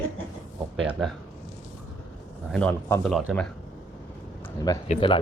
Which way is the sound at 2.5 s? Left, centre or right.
Centre.